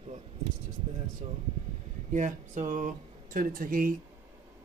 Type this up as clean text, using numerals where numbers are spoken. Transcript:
But it's just there. So yeah, so turn it to heat.